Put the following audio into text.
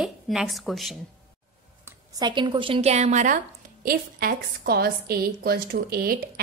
Next question, second question क्या है हमारा, if x cos a equals to 8।